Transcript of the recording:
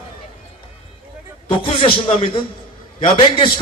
9 yaşında mıydın? Ya ben geç.